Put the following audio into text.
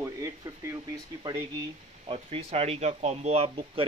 850 rupees की पड़ेगी और 3 साड़ी का कॉम्बो आप बुक करें।